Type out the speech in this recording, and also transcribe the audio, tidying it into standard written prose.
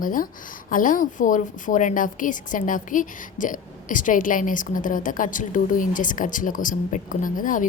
కదా, అలా 4, 4.5కి 6.5కి straight line వేసుకున్న తర్వాత ఖర్చులు 2 2 ఇంచెస్ ఖర్చుల కోసం పెట్టుకున్నాం కదా, అవి.